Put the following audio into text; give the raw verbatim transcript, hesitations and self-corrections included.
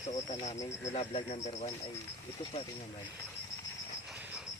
Suotan namin mula vlog number one ay ito pa rin naman.